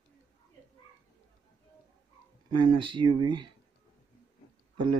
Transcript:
Minus UV plus.